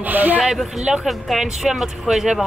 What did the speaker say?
Wij hebben gelachen, hebben elkaar in het zwembad gegooid, we hebben